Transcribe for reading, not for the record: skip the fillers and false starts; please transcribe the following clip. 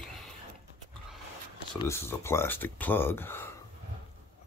So this is a plastic plug.